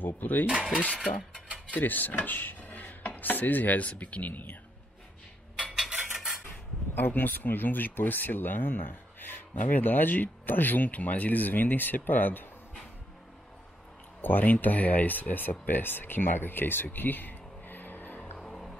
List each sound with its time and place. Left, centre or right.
0.0 s speech: left
1.7 s chopping: left
5.8 s cutlery: centre
7.0 s speech: left
14.2 s speech: left
18.4 s vehicle: centre